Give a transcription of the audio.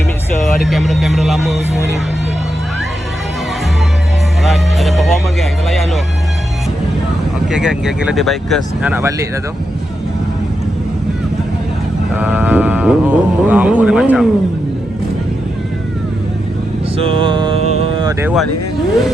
Mixer, ada kamera-kamera lama semua ni. Alright, ada performance geng, kita layan dulu. Okay geng, geng gila dia bikers yang nak balik dah tu. Oh, rambut dia macam. So, dewan ni.